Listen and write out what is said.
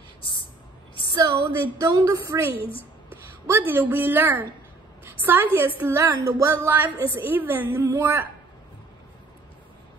So they don't freeze. What did we learn? Scientists learned wildlife is even more.